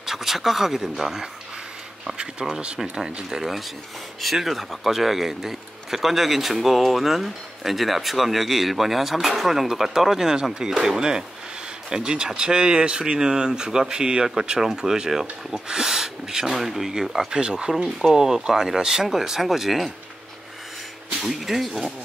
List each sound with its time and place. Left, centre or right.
0.0 s speech: centre
2.4 s speech: centre
17.3 s speech: centre
21.2 s speech: centre